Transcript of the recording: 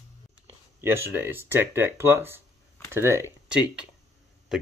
Yesterday's Tech Deck Plus, today, Teak, the